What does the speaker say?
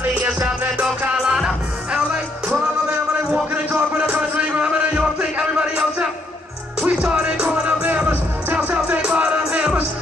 In South and North Carolina, LA, Alabama, they walking and talk with a country grammar. New York think everybody else out. We started calling them Bamas. Down south they bottom hammers.